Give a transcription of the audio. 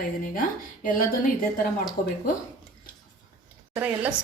ಇದ್ದೀನಿ. ಈಗ ಎಲ್ಲದನ್ನು ಇದೇ ಥರ ಮಾಡ್ಕೋಬೇಕು. ಈ ಥರ ಎಲ್ಲ.